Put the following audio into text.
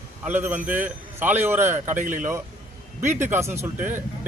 அல்லது வந்து சாலையோர கடைகளிலோ வீட்டு காசுன்னு சொல்லிட்டு.